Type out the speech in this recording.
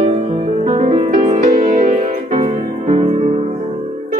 (no speech)